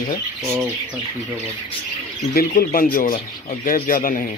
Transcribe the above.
है। बिल्कुल बंद जोड़ा है और गैप ज़्यादा नहीं है।